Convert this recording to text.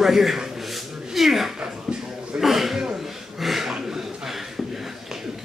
Right here. Yeah.